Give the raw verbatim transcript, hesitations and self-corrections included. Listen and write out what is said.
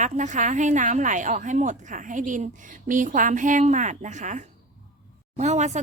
นะคะ ให้น้ำไหลออกให้หมดค่ะ ให้ดินมีความแห้งหมาดนะคะ เมื่อวัส